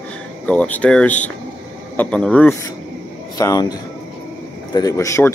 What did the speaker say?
Go upstairs, up on the roof, found that it was short.